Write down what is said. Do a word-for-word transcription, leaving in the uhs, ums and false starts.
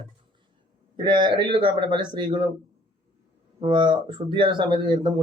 പിന്നെ ഇടയിൽ കാണാൻ പല സ്ത്രീകളും ശുദ്ധിയായ സമയത്ത് വരുന്ന.